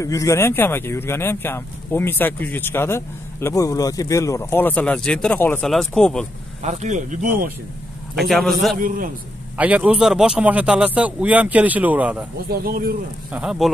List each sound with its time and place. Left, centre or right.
0.0 s speech: centre
6.6 s speech: right
8.2 s a man's voice: centre
8.7 s speech: right
9.6 s a man's voice: centre
12.4 s speech: right
13.3 s a man's voice: centre